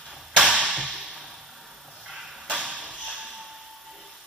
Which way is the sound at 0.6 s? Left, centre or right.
Right.